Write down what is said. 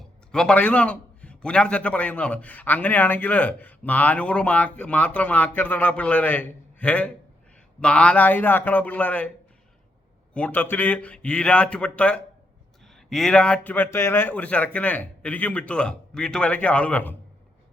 ഇവൻ പറയുന്നതാണ്, പൂഞ്ഞാർ ചെറ്റ പറയുന്നതാണ്. അങ്ങനെയാണെങ്കിൽ 400 മാത്രമാക്കരുതടാ പിള്ളേരെ, 4000 ആക്കടാ പിള്ളേരെ. കൂട്ടത്തിൽ ഈരാറ്റുപേട്ടയിലെ ഒരു ചരക്കിനെ എനിക്കും വിട്ടതാ, വീട്ടുവിലയ്ക്ക് ആൾ വേണം.